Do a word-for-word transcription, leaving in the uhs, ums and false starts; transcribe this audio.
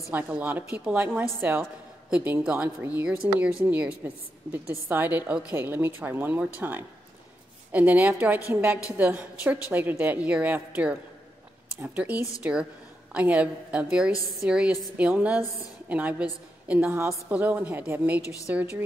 Like a lot of people like myself who'd been gone for years and years and years, but, but decided, okay, let me try one more time. And then after I came back to the church later that year after, after Easter, I had a, a very serious illness, and I was in the hospital and had to have major surgery.